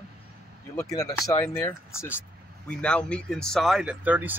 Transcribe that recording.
You're looking at a sign there. It says, "We now meet inside at 36.